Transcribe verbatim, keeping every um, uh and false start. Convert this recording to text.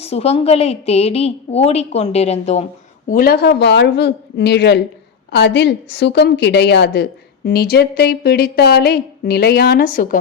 சுகங்களைத் தேடி ஓடிக் கொண்டிருந்தோம். உலக வாழ்வு நிழல். அதில் சுகம் கிடையாது. நிஜத்தைப் பிடித்தாலே நிலையான சுகம்.